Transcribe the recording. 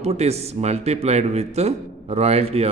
Output is multiplied with royalty.